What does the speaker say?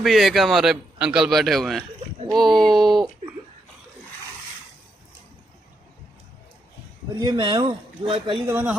भी एक हमारे अंकल बैठे हुए हैं वो। और ये मैं हूँ जो आज पहली दफा।